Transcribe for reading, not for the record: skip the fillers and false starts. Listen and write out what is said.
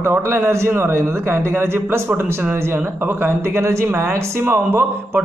Total energy എന്ന് പറയുന്നത് kinetic energy plus potential എനർജിയാണ്. അപ്പോൾ kinetic energy maximum ആകുമ്പോൾ